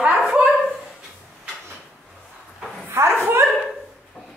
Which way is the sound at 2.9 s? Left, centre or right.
Right.